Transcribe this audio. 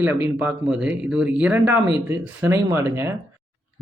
அப்படின்னு பார்க்கும்போது இது ஒரு இரண்டாம் ஈத்து சினை மாடுங்க.